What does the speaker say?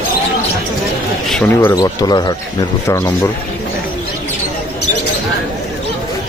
শনিবারে বটতলার হাট, মিরপুর 13 নম্বর।